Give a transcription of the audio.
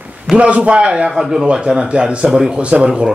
Duna su fa ya xa jono wacca nanti a di sabari, sabari xoro.